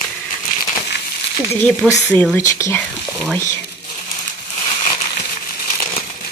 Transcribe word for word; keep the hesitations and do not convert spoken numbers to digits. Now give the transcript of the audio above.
Дві посилочки. Ой.